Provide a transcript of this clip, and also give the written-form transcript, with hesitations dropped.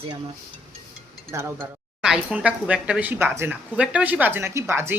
আমার। দাঁড়াও দাঁড়াও, আইফোনটা খুব একটা বেশি বাজে না, খুব একটা বেশি বাজে না, কি বাজে।